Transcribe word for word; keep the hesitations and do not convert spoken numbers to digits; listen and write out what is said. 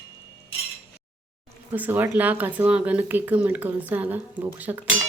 कसं वाटलं आकाचं वांगं नक्की कमेंट करून सांगा. बघू शकता.